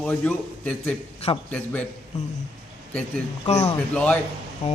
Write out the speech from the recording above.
อายุ70 ครับ 71 70 ก็ 700